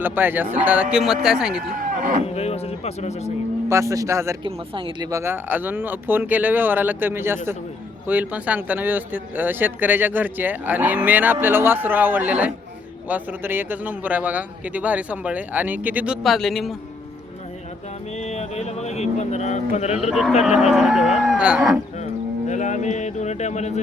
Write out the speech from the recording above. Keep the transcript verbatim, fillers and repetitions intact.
पाहिजे असेल. दादा, किंमत काय सांगितली? आपण गाई वासराचे पासष्ट हजार सांगितले. पासष्ट हजार किंमत सांगितली बघा. अजून फोन केल्या व्यवहाराला कमी जास्त होईल, पण सांगताना व्यवस्थित. अं, शेतकऱ्याच्या घरचे आहे आणि मेन आपल्याला वासरू आवडलेलं आहे. वासरू तर एकच नंबर आहे बघा, किती भारी सांभाळले. आणि किती दूध पाजले निम? नाही, आता आम्ही गाईला बघा की पंधरा पंधरा लिटर दूध काढलं पाहिजे तेव्हा. हां. हां, त्याला आम्ही दोन्ही टायमाला.